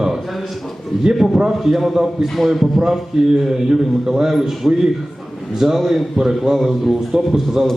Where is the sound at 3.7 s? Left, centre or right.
Centre.